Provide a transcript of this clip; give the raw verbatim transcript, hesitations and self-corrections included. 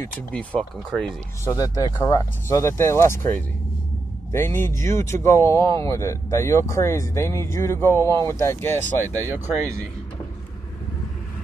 To be fucking crazy so that they're correct, so that they're less crazy. They need you to go along with it, that you're crazy. They need you to go along with that gaslight, that you're crazy.